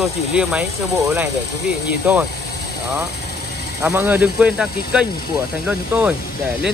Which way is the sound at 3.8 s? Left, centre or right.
Centre.